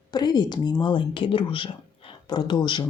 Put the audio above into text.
Привіт, мій маленький друже! Продовжуємо.